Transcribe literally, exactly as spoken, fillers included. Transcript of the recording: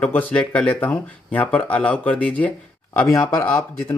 को सिलेक्ट कर लेता हूँ, यहाँ पर अलाउ कर दीजिए। अब यहाँ पर आप जितना